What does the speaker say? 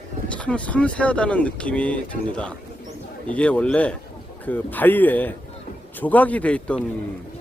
참 섬세하다는 느낌이 듭니다. 이게 원래 그 바위에 조각이 돼 있던.